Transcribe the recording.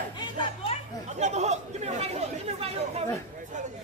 Hands up, boy. Another hook. Give me a right hook. Give me a right hook, Corey.